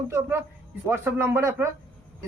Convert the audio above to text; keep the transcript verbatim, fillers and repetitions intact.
কিন্তু আপনারা হোয়াটসঅ্যাপ নাম্বারে আপনারা।